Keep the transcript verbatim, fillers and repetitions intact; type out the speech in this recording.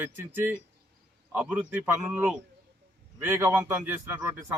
వెచ్చించి అభివృద్ధి పనులు వేగవంతం చేసినటువంటి.